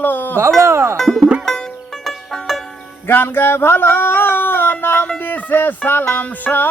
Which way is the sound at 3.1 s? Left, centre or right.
Left.